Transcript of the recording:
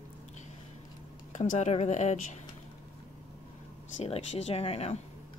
Comes out over the edge. See, like she's doing right now.